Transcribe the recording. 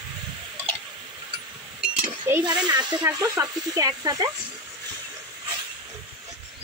এইভাবে নাড়তে থাকবো সব কিছুকে একসাথে।